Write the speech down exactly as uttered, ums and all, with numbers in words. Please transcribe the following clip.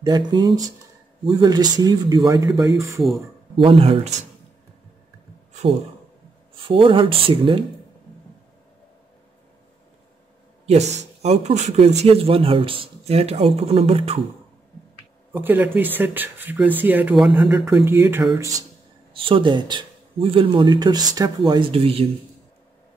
That means we will receive divided by four, one hertz, four, four hertz signal. Yes, output frequency is one hertz at output number two. Okay, let me set frequency at one hundred twenty-eight hertz so that we will monitor stepwise division.